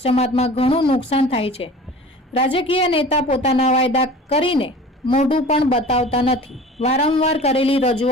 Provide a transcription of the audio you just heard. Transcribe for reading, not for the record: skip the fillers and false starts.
અકસ્માતમાં ઘણું નુકસાન થાય છે. રાજકીય નેતા પોતાના વાયદા કરીને મોઢું પણ બતાવતા નથી. વારંવાર કરેલી રજૂઆત.